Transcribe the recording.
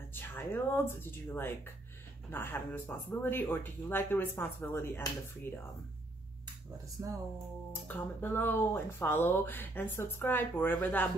child? Did you like not having the responsibility, or do you like the responsibility and the freedom? Let us know. Comment below and follow and subscribe wherever that.